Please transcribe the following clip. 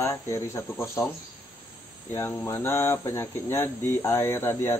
Carry 10, yang mana penyakitnya di air radiator.